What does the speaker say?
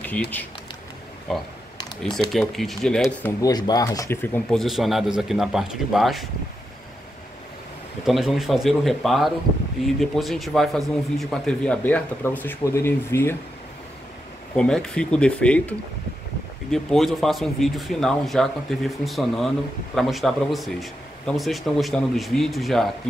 Kit, ó, esse aqui é o kit de LED, são duas barras que ficam posicionadas aqui na parte de baixo. Então nós vamos fazer o reparo e depois a gente vai fazer um vídeo com a TV aberta para vocês poderem ver como é que fica o defeito. E depois eu faço um vídeo final já com a TV funcionando para mostrar para vocês. Então vocês que estão gostando dos vídeos, já